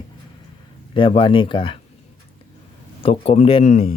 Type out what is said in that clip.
แล้วบาดนี้ก็ตกกลมเด่นนี่